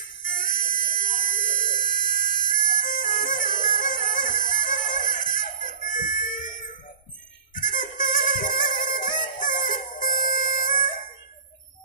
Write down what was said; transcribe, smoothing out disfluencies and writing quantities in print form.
(no speech)